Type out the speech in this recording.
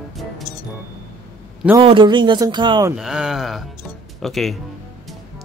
No, the ring doesn't count. Ah, okay.